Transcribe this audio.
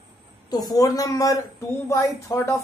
तो 4 number 2/3 of.